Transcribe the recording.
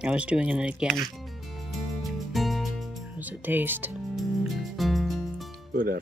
I was doing it again. How's it taste? Good.